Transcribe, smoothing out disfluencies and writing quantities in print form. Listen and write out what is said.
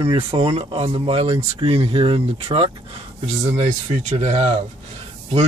From your phone on the MyLink screen here in the truck, which is a nice feature to have. Blue.